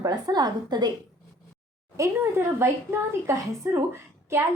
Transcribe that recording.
ಬಳಸಲಾಗುತ್ತದೆ. ಇನ್ನು ಇದರ ವೈಜ್ಞಾನಿಕ ಹೆಸರು.